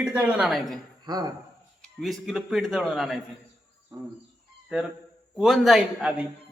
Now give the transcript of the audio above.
पीठ दळून आणायचे. हा. 20 किलो पीठ दळून आणायचे. तर कोण जाईल आधी?